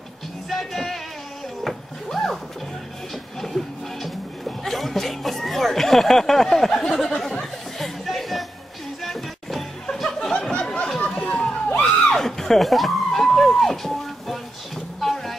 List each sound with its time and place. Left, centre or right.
0.5 s music: centre
3.3 s speech: centre
7.2 s chatter: centre
9.0 s music: centre
10.6 s a sound: left
11.8 s a sound: centre